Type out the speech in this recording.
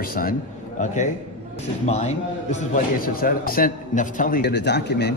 Son, okay? This is mine. This is what Yosef said. I sent Naftali a document.